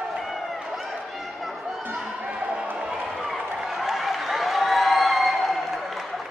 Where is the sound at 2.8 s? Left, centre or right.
Centre.